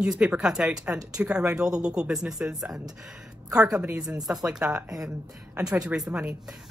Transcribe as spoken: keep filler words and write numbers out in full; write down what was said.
Newspaper cutout and took it around all the local businesses and car companies and stuff like that, um, and tried to raise the money.